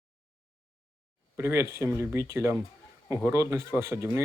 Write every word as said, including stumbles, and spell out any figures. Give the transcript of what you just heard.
Привет всем любителям огородництва, садівництва.